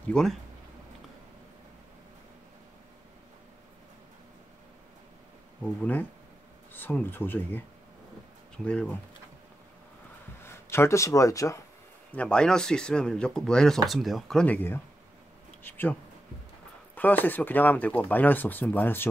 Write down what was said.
이거네? 5분의 3 루트 5죠, 이게. 정답 1번. 절대치 뭐라 했죠? 그냥 마이너스 있으면 무조건 마이너스 없으면 돼요. 그런 얘기예요. 쉽죠? 플러스 있으면 그냥 하면 되고 마이너스 없으면 마이너스.